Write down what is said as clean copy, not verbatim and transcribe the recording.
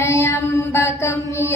त्र्यम्बकं।